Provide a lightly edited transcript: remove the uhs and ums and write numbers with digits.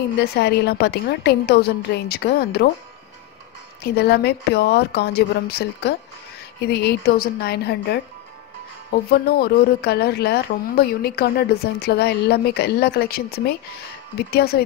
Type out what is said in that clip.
இந்த சாரீயெல்லாம் பார்த்தீங்கன்னா 10,000 ரேஞ்சுக்கு வந்துடும். இதெல்லாமே பியோர் காஞ்சிபுரம் சில்க்கு. இது 8,900. ஒவ்வொன்றும் ஒரு ஒரு கலரில் ரொம்ப யூனிக்கான டிசைன்ஸில் தான் எல்லாமே, எல்லா கலெக்ஷன்ஸுமே வித்தியாச.